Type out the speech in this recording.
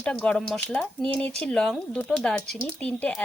গরম মশলা নিয়ে নিয়েছি, লং দুটো, দারচিনি, 3টে।